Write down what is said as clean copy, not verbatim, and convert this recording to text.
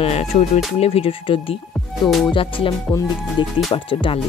ছবি টবি তুলে ভিডিও টিডিও দিই। তো যাচ্ছিলাম কোন দিক দেখতেই পারছো, ডাল।